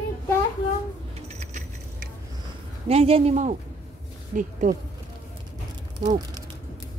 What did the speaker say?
Ini aja nih mau. Nih tuh. Mau.